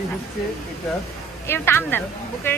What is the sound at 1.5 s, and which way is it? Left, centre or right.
Speech, centre.